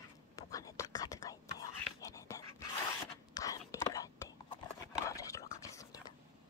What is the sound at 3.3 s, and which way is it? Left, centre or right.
Whispering, centre.